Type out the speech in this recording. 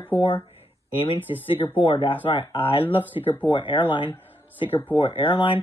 Singapore, aiming to Singapore. That's right. I love Singapore Airline. Singapore Airline.